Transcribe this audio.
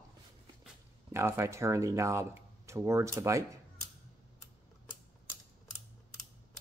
Now if I turn the knob towards the bike,